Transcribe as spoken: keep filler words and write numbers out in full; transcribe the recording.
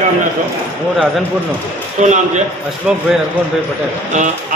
ગામના છો? હું રાધનપુરનો. શું નામ છે? હસમુખભાઈ અરગોનભાઈ પટેલ. અ,